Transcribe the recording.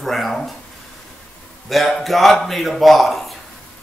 Ground that God made a body.